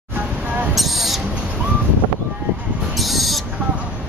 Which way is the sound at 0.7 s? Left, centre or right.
Centre.